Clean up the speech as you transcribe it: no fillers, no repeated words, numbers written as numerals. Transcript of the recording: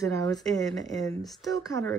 I was in and still kind of